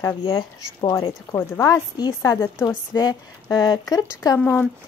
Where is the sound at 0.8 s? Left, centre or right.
Left.